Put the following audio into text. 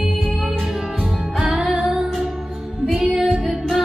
I'll be a good